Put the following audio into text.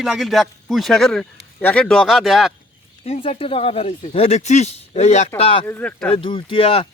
লাগিল দেখ, পুঁই শাকের একে ডগা দেখ। 3-4টে টাকা বেরিয়েছে। হ্যাঁ দেখছিস, এই একটা, এই দুইটা।